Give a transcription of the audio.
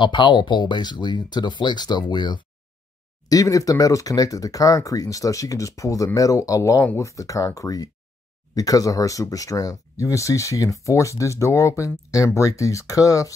A power pole, basically, to deflect stuff with. Even if the metal's connected to concrete and stuff, she can just pull the metal along with the concrete because of her super strength. You can see she can force this door open and break these cuffs.